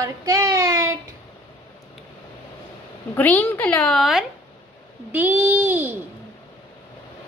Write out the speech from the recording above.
Cat. Green color, D.